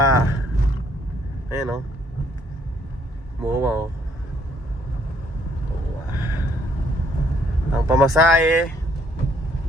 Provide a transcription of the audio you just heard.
Ayan oh. MOA oh. MOA. Ang pamasahe.